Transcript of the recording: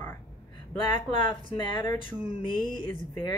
Black Lives Matter to me is very